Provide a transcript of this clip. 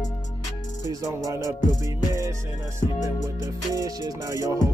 Please don't run up, you'll be missing. Sleeping with the fishes, now your whole